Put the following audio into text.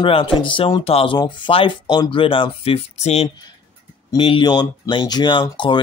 127,515 million Nigerian currency.